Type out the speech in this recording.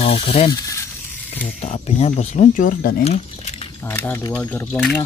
Wow, keren. Kereta apinya berseluncur dan ini ada dua gerbongnya.